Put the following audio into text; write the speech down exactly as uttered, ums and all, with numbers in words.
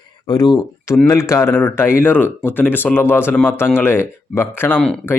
ഒരു തുന്നൽക്കാരൻ, ഒരു ടൈലർ മുത്തുനബി സല്ലല്ലാഹു അലൈഹി വസല്ലമ തങ്ങളെ ഭക്ഷണം.